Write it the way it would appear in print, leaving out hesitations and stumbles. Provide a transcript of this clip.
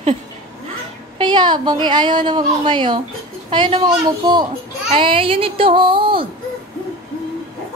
Kaya, bang ayaw na magumayo. Ayaw na umupo. Eh, you need to hold.